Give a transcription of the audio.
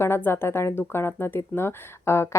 दुकानात जात आहेत आणि दुकानातनं तिथनं काय.